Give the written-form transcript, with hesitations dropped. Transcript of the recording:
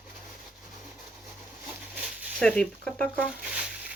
Це рибка така.